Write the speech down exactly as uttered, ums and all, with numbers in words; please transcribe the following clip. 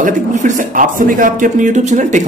स्वागत है एक बार फिर से आप सभी का आपके अपने YouTube channel take.